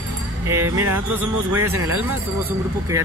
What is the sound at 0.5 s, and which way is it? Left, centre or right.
Speech, centre.